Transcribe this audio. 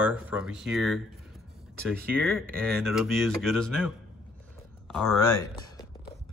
From here to here, and it'll be as good as new. All right.